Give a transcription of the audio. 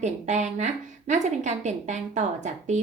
เปลี่ยนแปลงนะ น่าจะเป็นการเปลี่ยนแปลงต่อจากปี